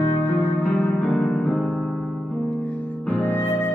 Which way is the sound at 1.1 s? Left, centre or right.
Centre.